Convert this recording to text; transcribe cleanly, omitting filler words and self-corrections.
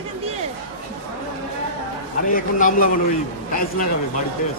আরে এখন নামলাম, ওই টাইলস লাগাবে বাড়িতে।